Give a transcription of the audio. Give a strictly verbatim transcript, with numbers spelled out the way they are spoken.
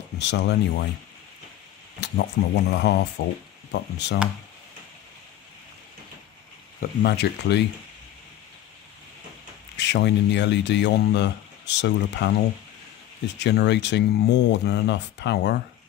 Button cell anyway, not from a one and a half volt button cell. But magically, shining the L E D on the solar panel is generating more than enough power.